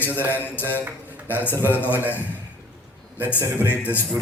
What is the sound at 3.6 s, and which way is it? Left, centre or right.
Speech, left.